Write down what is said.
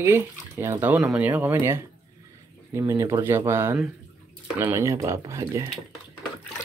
Lagi yang tahu namanya komen ya. Ini mini perjapaan, namanya apa-apa aja.